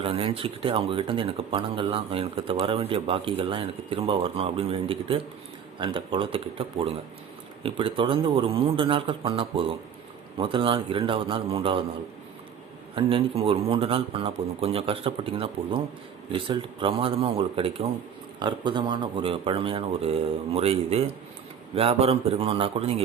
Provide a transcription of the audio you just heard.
நினச்சிக்கிட்டு அவங்கக்கிட்ட எனக்கு பணங்கள்லாம், எனக்கு வர வேண்டிய பாக்கிகள்லாம் எனக்கு திரும்ப வரணும் அப்படின்னு வேண்டிக்கிட்டு அந்த குளத்துக்கிட்ட போடுங்க. இப்படி தொடர்ந்து ஒரு 3 நாட்கள் பண்ணால் போதும். முதல் நாள், இரண்டாவது நாள், மூன்றாவது நாள் அன்னைக்கு ஒரு 3 நாள் பண்ணால் போதும். கொஞ்சம் கஷ்டப்பட்டீங்கன்னா போதும், ரிசல்ட் பிரமாதமாக உங்களுக்கு கிடைக்கும். அற்புதமான ஒரு பழமையான ஒரு முறை இது. வியாபாரம் பெருகணுன்னா கூட நீங்கள்.